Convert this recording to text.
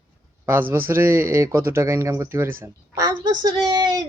5 বছরে কত টাকা ইনকাম করতে পেরেছেন? 5 বছরে।